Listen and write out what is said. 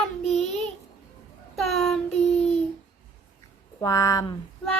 นี้ ตอนบี ความ ว่